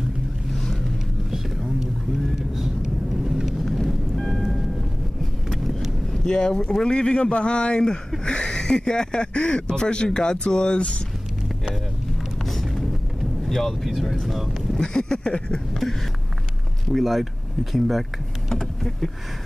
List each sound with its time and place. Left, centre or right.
1.3 s whispering: centre
2.3 s vehicle: centre
3.6 s vehicle: centre
4.2 s a sound: centre
6.2 s speech: centre
12.4 s music: centre
13.5 s speech: centre
14.8 s speech: centre
15.7 s speech: centre
18.5 s power windows: centre